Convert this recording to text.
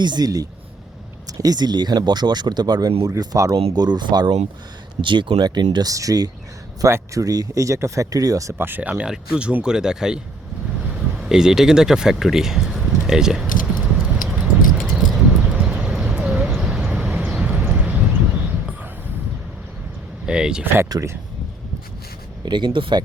Easily easily এখানে বসবাস করতে পারবেন। মুরগির ফার্ম, গরুর ফার্ম, যে কোনো একটা ইন্ডাস্ট্রি, ফ্যাক্টরি। এই যে একটা ফ্যাক্টরিও আছে পাশে, আমি আরেকটু ঝুম করে দেখাই। এই যে এটা কিন্তু একটা ফ্যাক্টরি, এই যে ফ্যাক্টরি, এটা কিন্তু ফ্যাক্টরি।